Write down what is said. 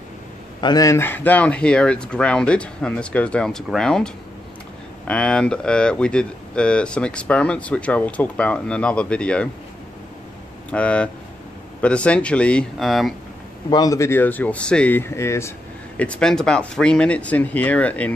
And then down here it's grounded, and this goes down to ground. And we did some experiments, which I will talk about in another video. But essentially, one of the videos you'll see is it spent about 3 minutes in here in